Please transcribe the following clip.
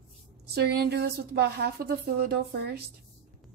So you're going to do this with about half of the phyllo dough first.